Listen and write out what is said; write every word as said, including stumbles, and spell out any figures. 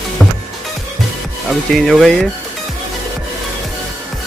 अभी चेंज हो गई है।